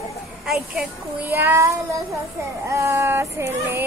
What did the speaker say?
Hay que cuidarlos, hacerle.